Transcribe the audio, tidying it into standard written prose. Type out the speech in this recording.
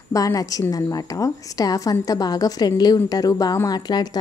బాగా నచ్చిందనమాట. స్టాఫ్ అంతా బాగా ఫ్రెండ్లీ ఉంటారు, బాగా మాట్లాడతారు.